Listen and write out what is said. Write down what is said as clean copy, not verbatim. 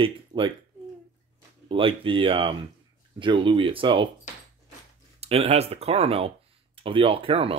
Like the Joe Louis itself. And it has the caramel of the All Caramel.